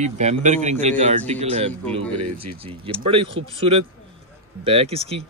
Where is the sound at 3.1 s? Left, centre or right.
Centre.